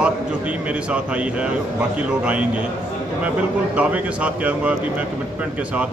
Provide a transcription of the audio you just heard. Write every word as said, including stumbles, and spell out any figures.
जो टीम मेरे साथ आई है, बाकी लोग आएंगे, तो मैं बिल्कुल दावे के साथ कहूँगा कि मैं कमिटमेंट के साथ।